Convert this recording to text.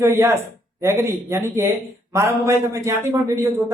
Yes, agri, યાની કે મારા mobile તમે જ્યાંથી પણ વિડીયો જોતા.